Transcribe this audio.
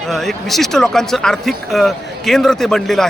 एक विशिष्ट लोकांचं आर्थिक केंद्र ते बनलेलं आहे.